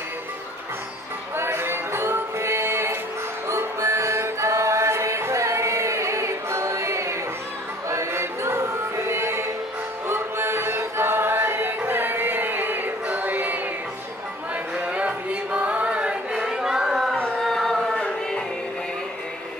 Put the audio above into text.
पर दुखे उपकार करे तोय, पर दुखे उपकार करे तोय, मन अभिमान।